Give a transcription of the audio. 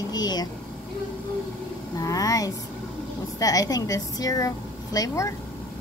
Sige. Nice. What's that? I think the syrup flavor.